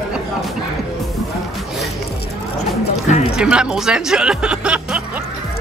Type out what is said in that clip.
點咧冇聲出啦。